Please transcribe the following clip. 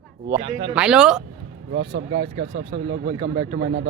Milo. What's up guys, कैसे आप सभी लोग, welcome back to my another.